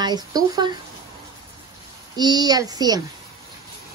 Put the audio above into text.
Estufa y al 100.